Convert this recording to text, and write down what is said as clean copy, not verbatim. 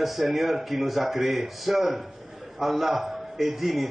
Seigneur qui nous a créés. Seul Allah est digne.